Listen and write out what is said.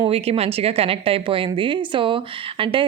మూవీకి మంచిగా కనెక్ట్ అయిపోయింది. సో అంటే.